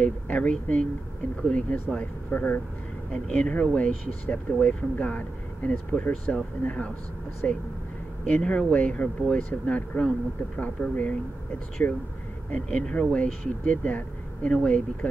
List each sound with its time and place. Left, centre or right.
0.0 s speech: left
11.8 s speech: left
12.4 s speech: left